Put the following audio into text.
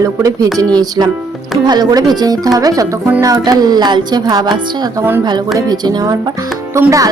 করে ভেজে নিয়েছিলাম। একটু ভালো করে ভেজে নিতে হবে, যতক্ষণ না ওটা লালচে ভাব আসছে ততক্ষণ ভালো করে ভেজে নেওয়ার পর তোমরা।